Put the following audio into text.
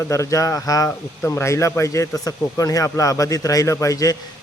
दर्जा हा उत्तम राहिला पाहिजे, तसं कोकण हे आपलं अबाधित राहिलं पाहिजे.